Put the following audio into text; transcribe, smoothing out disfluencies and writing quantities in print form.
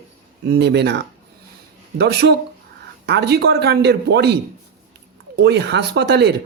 নেবে না। দর্শক, আরজিকর কাণ্ডের পরই ওই হাসপাতালের।